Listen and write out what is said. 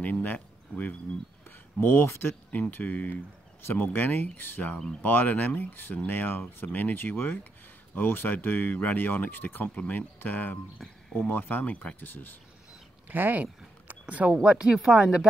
In that, we've morphed it into some organics, biodynamics, and now some energy work. I also do radionics to complement all my farming practices. Okay. So what do you find the